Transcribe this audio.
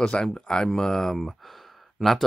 I'm not the